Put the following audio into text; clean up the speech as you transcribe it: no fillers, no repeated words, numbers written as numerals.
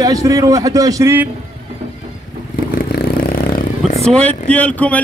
2021 بالتصويت ديالكم.